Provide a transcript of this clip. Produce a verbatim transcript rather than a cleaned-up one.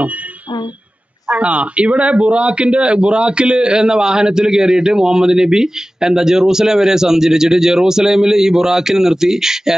ആ. ആ ഇവിടെ ബുറാക്കിന്റെ ബുറാക്കിൽ എന്ന വാഹനത്തിൽ കയറിയിട്ട് മുഹമ്മദ് നബി എന്താ ജെറൂസലേം വരെ സഞ്ചരിച്ചിട്ട് ജെറൂസലേമിൽ ഈ ബുറാക്കിനെ നിർത്തി.